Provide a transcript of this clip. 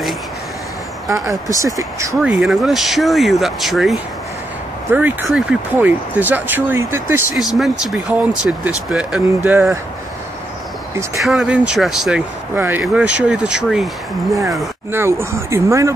At a specific tree, and I'm going to show you that tree. Very creepy point. There's actually, this is meant to be haunted, this bit, and it's kind of interesting. Right, I'm going to show you the tree now. Now, you might not